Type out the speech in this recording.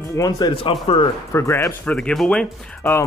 Ones that is up for grabs for the giveaway.